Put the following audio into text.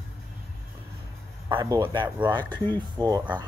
I bought that Raikou for